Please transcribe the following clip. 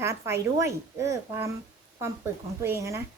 าร์จไฟด้วย เออ ความปึกของตัวเองอะนะ